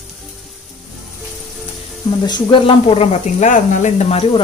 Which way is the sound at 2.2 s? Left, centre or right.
Centre.